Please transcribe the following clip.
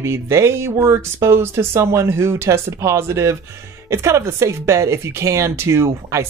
Maybe they were exposed to someone who tested positive. It's kind of the safe bet if you can to